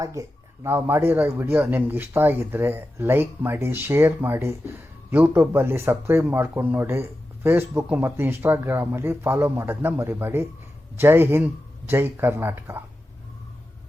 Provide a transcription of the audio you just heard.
ಹಾಗೆ ನಾವು ಮಾಡಿರೋ ವಿಡಿಯೋ ನಿಮ್ಗೆ ಇಷ್ಟ ಆಗಿದ್ದರೆ ಲೈಕ್ ಮಾಡಿ, ಶೇರ್ ಮಾಡಿ, ಯೂಟ್ಯೂಬಲ್ಲಿ ಸಬ್ಸ್ಕ್ರೈಬ್ ಮಾಡ್ಕೊಂಡು ನೋಡಿ, ಫೇಸ್ಬುಕ್ಕು ಮತ್ತು ಇನ್ಸ್ಟಾಗ್ರಾಮಲ್ಲಿ ಫಾಲೋ ಮಾಡೋದನ್ನ ಮರಿಬೇಡಿ. ಜೈ ಹಿಂದ್, ಜೈ ಕರ್ನಾಟಕ.